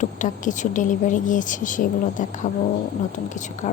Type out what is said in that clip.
টুকটাক কিছু ডেলিভারি গিয়েছে সেগুলো দেখাবো, নতুন কিছু।